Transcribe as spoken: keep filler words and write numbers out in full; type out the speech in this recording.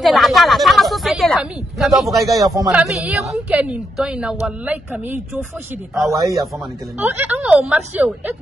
La a t'a la, a t'an ka société la. Kami, Ne t'a fɔ k'i ka yafa n ma nin kelen na. Kami, i ye mun kɛ nin dɔn in na? Walayi Kami, i jo fosi de t'a la. Awɔ, a ye yafa n ma nin kelen na. Ɔ, e, an ka o marché o e.